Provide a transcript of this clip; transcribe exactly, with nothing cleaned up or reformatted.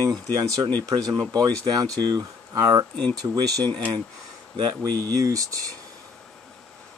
The uncertainty principle boils down to our intuition and that we used.